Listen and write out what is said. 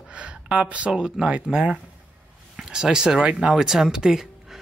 Absolute nightmare. As I said, right now it's empty.